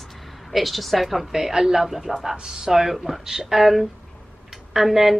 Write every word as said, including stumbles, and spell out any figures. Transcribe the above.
It's just so comfy. I love, love, love that so much. Um, and then